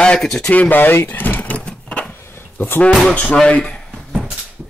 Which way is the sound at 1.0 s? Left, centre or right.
Left.